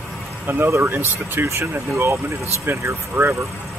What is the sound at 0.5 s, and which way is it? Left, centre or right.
Speech, right.